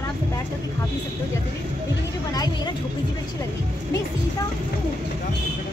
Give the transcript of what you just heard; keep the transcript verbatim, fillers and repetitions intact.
आराम से बैठ करके खा भी सकते हो जैसे भी। लेकिन ये जो बनाई हुई है ना झोपड़ी सी भी अच्छी लग रही है। मैं सीता हूँ।